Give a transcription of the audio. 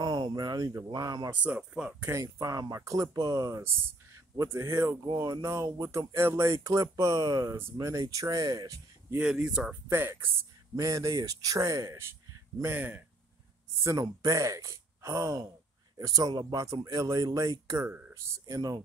Oh, man, I need to line myself up. Can't find my Clippers. What the hell going on with them LA Clippers? Man, they trash. Yeah, these are facts. Man, they is trash. Man, send them back home. It's all about them LA Lakers and them.